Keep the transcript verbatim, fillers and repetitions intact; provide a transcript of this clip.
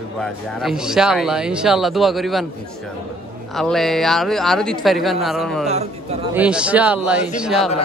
ইনশাআল্লাহ ইনশাআল্লাহ দোয়া করিবান, আল্লাহ আরো আরো দিতে পারিবান আরো ইনশাআল্লাহ ইনশাআল্লাহ।